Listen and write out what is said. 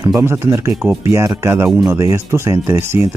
Vamos a tener que copiar cada uno de estos entre 100,